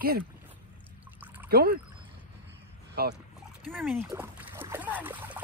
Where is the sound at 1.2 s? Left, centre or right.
Centre.